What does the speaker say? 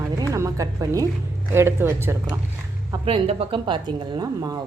மாதிரி நம்ம கட் பண்ணி எடுத்து வச்சுருக்குறோம். அப்புறம் இந்த பக்கம் பார்த்திங்கன்னா மாவு.